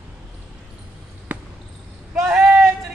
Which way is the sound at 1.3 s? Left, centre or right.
Centre.